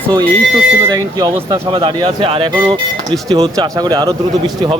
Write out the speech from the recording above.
So এই তো ছিল, দেখেন কি অবস্থা, সবাই দাঁড়িয়ে আছে। আর এখনও বৃষ্টি হচ্ছে, আশা করি আরও দ্রুত বৃষ্টি হবে।